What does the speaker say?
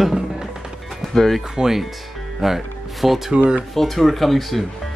Very quaint. All right, full tour coming soon.